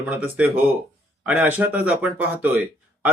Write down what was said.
म्हणत असते, हो. आणि अशातच आपण पाहतोय.